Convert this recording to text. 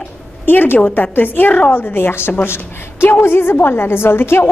Erga o'tadi, то есть erni oldida yaxshi bo'lish, keyin o'zingizni bolalaringiz oldida, keyin.